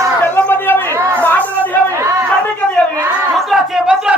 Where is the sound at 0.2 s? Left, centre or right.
Left.